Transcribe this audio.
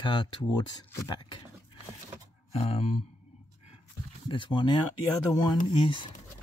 Car towards the back. There's one out. The other one is